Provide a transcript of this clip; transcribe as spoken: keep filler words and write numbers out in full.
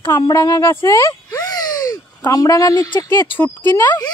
কামরাঙা গাছে কামরাঙা নিচ্ছে কে? ছুটকি না?